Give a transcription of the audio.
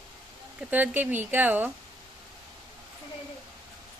Katulad kay Mika, oh.